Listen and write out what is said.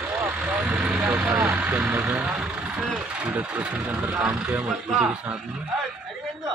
के अंदर है, डेकोरेशन के अंदर काम किया मजबूती के साथ में।